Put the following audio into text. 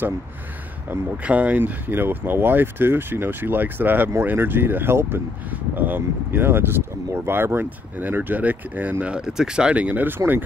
I'm more kind, you know, with my wife too. She, you know, she likes that I have more energy to help, and you know, I'm more vibrant and energetic, and it's exciting. And I just want to